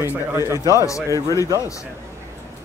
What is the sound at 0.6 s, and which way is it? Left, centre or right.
Speech, left.